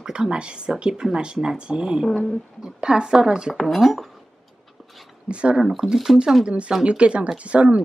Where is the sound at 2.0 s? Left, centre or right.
Centre.